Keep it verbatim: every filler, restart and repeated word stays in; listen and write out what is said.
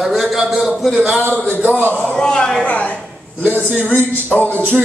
I reckon I better put him out of the garden. All right. Lest he reach on the tree.